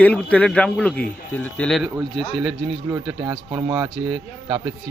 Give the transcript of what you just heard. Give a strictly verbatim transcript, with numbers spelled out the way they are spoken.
তেল তেলের ড্রামগুলো কি? তেল তেলের ওই যে তেলের জিনিসগুলো, ওইটা ট্রান্সফর্মার আছে, তারপরে।